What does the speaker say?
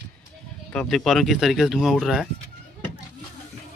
तो आप देख पा रहे हो किस तरीके से धुआं उठ रहा है।